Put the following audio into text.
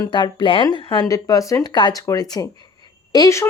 তার প্ল্যান 100% কাজ করেছে। এই সময়।